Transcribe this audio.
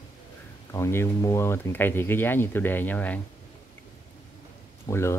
Còn như mua từng cây thì cái giá như tiêu đề nha các bạn. Mua lựa.